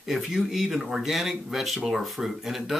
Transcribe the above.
If you eat an organic vegetable or fruit and it